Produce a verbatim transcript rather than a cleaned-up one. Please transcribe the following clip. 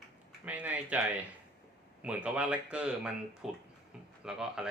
ไม่แน่ใจ เหมือนกับว่าแลกเกอร์มันผุด แล้วก็อะไร